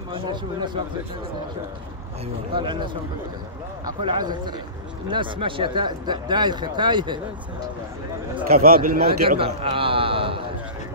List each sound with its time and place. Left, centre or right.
0.1 s speech: centre
2.5 s speech: centre
8.5 s speech: right